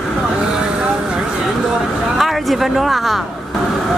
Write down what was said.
20几分钟。 20几分钟了哈。